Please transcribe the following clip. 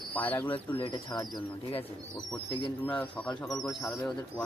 পায়রাগুলো একটু লেটে ছাড়ার জন্য, ঠিক আছে? ও প্রত্যেকদিন তোমরা সকাল সকাল করে ছাড়বে, ওদের।